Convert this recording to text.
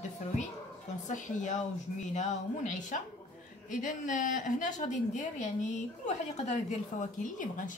De fruits تكون صحية وجميلة ومنعشه. إذا هنا اش غادي ندير؟ يعني كل واحد يقدر يدير الفواكه اللي بغى.